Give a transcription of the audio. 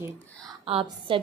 आप सब।